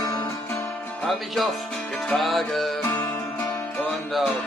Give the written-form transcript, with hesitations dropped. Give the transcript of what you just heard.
Haben mich oft getragen und auch